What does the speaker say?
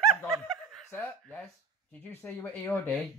I'm gone, sir, yes. Did you say you were EOD?